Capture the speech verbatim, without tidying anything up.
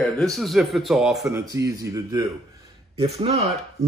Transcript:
This is if it's off and it's easy to do. If not,